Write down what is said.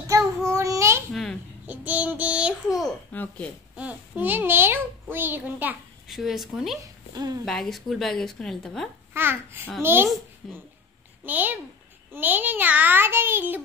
ఇక్కడ హూ ఉన్నాయి. ఇదేంటి who. Okay. నేను ఊరుకుంటా. షూ వేసుకొని bag, school bag వేసుకుని వెళ్తావా? నేను నా ఇల్లు.